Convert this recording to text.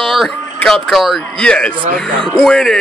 Car, cop car, yes. Winning.